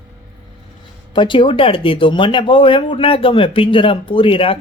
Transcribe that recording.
પછી ઉડાડી દીધું. મને બહુ એવું ના ગમે પિંજરામાં પૂરી રાખ.